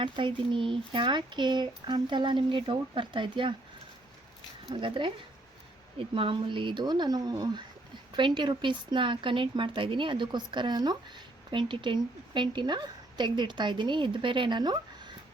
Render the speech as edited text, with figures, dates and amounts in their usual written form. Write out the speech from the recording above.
ಮಾಡ್ತಾಯಿದ್ದೀನಿ ಯಾಕೆ ಅಂತೆಲ್ಲ ನಿಮಗೆ ಡೌಟ್ ಬರ್ತಾ ಇದೆಯಾ? ಹಾಗಾದರೆ ಇದು ಮಾಮೂಲಿ, ಇದು ನಾನು 20 ರುಪೀಸ್ನ ಕನೆಕ್ಟ್ ಮಾಡ್ತಾಯಿದ್ದೀನಿ. ಅದಕ್ಕೋಸ್ಕರ ನಾನು 20 10 20ನ ತೆಗೆದಿಡ್ತಾ ಇದ್ದೀನಿ. ಇದು ಬೇರೆ ನಾನು.